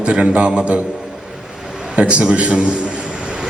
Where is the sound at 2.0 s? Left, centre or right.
Right.